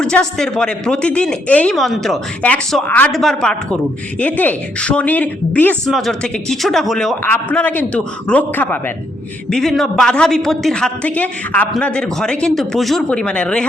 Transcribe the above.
সূর্যাস্তের পরে প্রতিদিন এই মন্ত্র 108 বার পাঠ করুন। এতে শনির বিষ নজর থেকে কিছুটা হলেও আপনারা কিন্তু রক্ষা পাবেন। বিভিন্ন বাধা বিপত্তির হাত থেকে আপনাদের ঘরে কিন্তু প্রচুর পরিমাণে রেহাই।